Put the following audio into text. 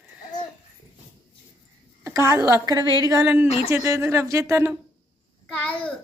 కాదు, అక్కడ వేడి కావాలని నీ చేతి ఎందుకు రబ్ చేస్తాను? కాదు.